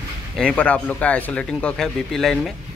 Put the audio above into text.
यहीं पर आप लोग का आइसोलेटिंग कॉक है बीपी लाइन में।